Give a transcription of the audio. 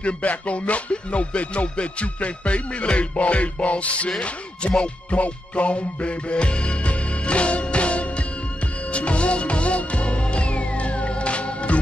Back on up, know that you can't fade me. Lay ball, shit. Smoke, smoke on, baby.